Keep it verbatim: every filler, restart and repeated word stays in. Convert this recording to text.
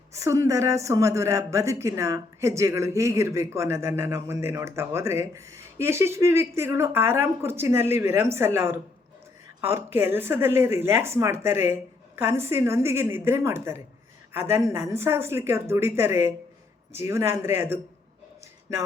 ಸುಂದರ ಸುಮಧುರ ಬದುಕಿನ ಹೆಜ್ಜೆಗಳು ಹೇಗಿರಬೇಕು ಅನ್ನೋದನ್ನು ನಾವು ಮುಂದೆ ನೋಡ್ತಾ ಹೋದರೆ, ಯಶಸ್ವಿ ವ್ಯಕ್ತಿಗಳು ಆರಾಮ್ ಕುರ್ಚಿನಲ್ಲಿ ವಿರಮಿಸಲ್ಲ ಅವರು. ಅವ್ರ ಕೆಲಸದಲ್ಲೇ ರಿಲ್ಯಾಕ್ಸ್ ಮಾಡ್ತಾರೆ, ಕನಸಿನೊಂದಿಗೆ ನಿದ್ರೆ ಮಾಡ್ತಾರೆ, ಅದನ್ನು ನನಸಾಗಿಸ್ಲಿಕ್ಕೆ ಅವ್ರು ದುಡಿತಾರೆ. ಜೀವನ ಅಂದರೆ ಅದು. ನಾವು.